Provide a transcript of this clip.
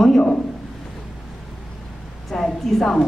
友在地上。